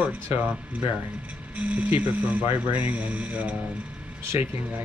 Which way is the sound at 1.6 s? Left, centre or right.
Right.